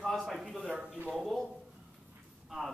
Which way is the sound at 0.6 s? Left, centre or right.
Right.